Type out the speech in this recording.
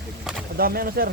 Ang dami ano, sir.